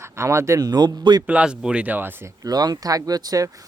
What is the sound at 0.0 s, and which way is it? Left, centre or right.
Speech, right.